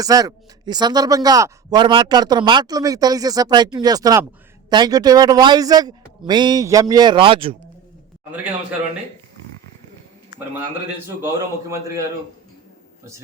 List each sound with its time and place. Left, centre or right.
0.0 s speech: centre
11.7 s speech: centre